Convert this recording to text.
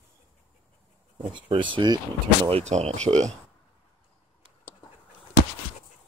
Looks pretty sweet. Let me turn the lights on, I'll show you.